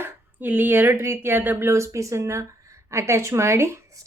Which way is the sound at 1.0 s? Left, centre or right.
Right.